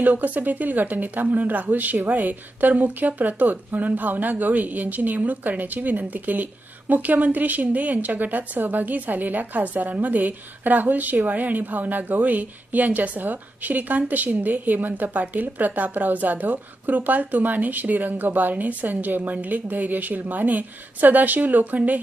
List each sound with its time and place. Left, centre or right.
0.0 s speech: right